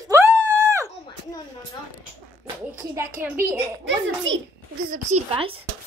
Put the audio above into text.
Oh my, no, no, no. Okay, that can't be it. This is a seed. This is a seed, guys.